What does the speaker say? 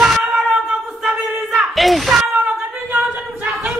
Nzabaroga gusabiriza, nzabaroga n'inyanja nushaka.